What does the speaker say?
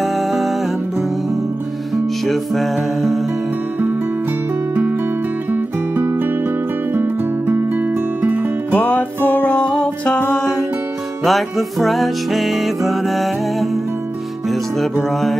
Pembrokeshire fair. But for all time, like the fresh haven air, is the bright.